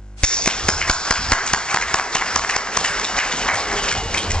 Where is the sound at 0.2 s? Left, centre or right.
Left.